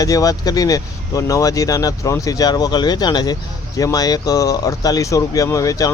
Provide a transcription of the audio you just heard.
આજે વાત કરીને તો નવા જીરાના 3થી 4 વકલ વેચાણા છે, જેમાં એક 4800 રૂપિયામાં વેચાણ.